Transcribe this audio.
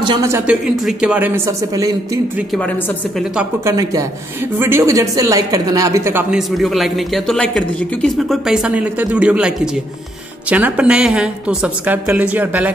जानना चाहते हो इन ट्रिक के बारे में सबसे पहले, इन तीन ट्रिक के बारे में सबसे पहले, तो आपको करना क्या है, वीडियो को झट से लाइक कर देना है। अभी तक आपने इस वीडियो को लाइक नहीं किया तो लाइक कर दीजिए, क्योंकि इसमें कोई पैसा नहीं लगता है, तो वीडियो को लाइक कीजिए। चैनल पर नए हैं तो सब्सक्राइब कर लीजिए और बेल।